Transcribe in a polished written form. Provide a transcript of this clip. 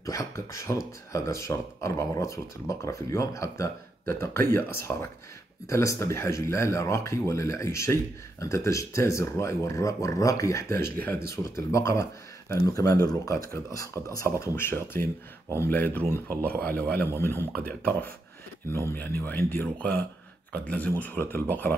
تحقق شرط هذا الشرط، 4 مرات سورة البقرة في اليوم حتى تتقيأ أسحارك. أنت لست بحاجة لا لراقي ولا لأي شيء، أنت تجتاز الرأي، والراقي يحتاج لهذه سورة البقرة، لأنه كمان الرقاة قد أصابتهم الشياطين وهم لا يدرون، فالله أعلى وأعلم. ومنهم قد اعترف إنهم يعني وعندي رقاة قد لزموا سورة البقرة.